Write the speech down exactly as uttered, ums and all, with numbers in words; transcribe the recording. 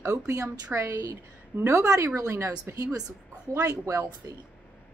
Opium trade. Nobody really knows, but he was quite wealthy.